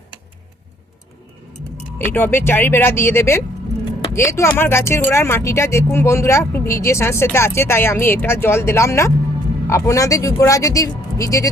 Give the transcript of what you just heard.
এই টবের চারি বেড়া দিয়ে দেবেন। যেহেতু আমার গাছের গোড়ার মাটিটা দেখুন বন্ধুরা একটু ভিজে স্যাঁতসেঁতে আছে, তাই আমি এটা জল দিলাম না। আপনাদের গোড়া যদি ভিজে।